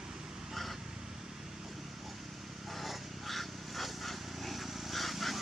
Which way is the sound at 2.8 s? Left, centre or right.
Centre.